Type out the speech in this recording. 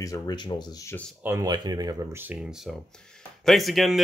These originals is just unlike anything I've ever seen. So thanks again,